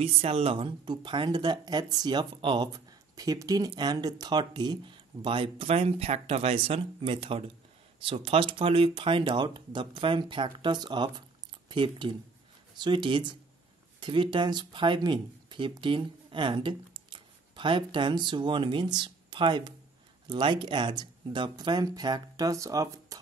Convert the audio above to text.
We shall learn to find the HCF of 15 and 30 by prime factorization method. So first of all we find out the prime factors of 15. So it is 3 times 5 means 15 and 5 times 1 means 5. Like as the prime factors of